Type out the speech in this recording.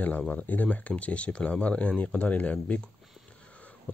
العبار. الا ما حكمتيش في العبار يعني يقدر يلعب بك.